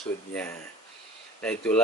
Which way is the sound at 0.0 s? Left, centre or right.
Centre.